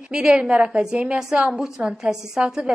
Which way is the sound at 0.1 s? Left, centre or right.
Centre.